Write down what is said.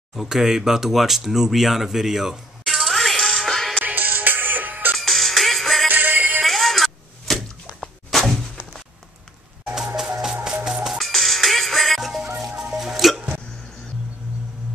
Okay, about to watch the new Rihanna video.